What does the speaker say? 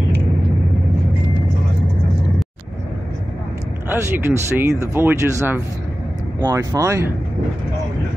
As you can see, the Voyagers have Wi-Fi.